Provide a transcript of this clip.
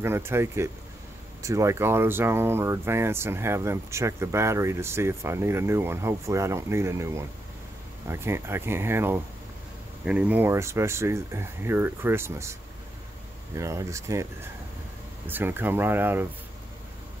Going to take it to like AutoZone or Advance and have them check the battery to see if I need a new one. Hopefully I don't need a new one. I can't handle anymore, especially here at Christmas. You know, I just can't. It's going to come right out of